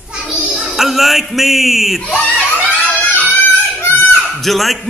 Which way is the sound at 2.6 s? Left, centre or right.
Left.